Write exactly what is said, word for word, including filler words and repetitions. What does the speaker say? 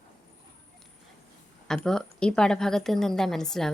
അപ്പോൾ ഈ പാഠഭാഗത്ത് നിന്ന് എന്താ മനസ്സിലാവുന്നത്?